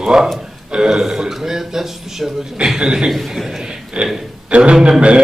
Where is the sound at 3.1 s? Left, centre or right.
Centre.